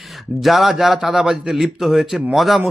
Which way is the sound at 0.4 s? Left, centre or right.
Centre.